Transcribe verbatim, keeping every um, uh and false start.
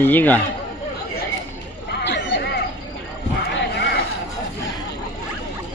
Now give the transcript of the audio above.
一个。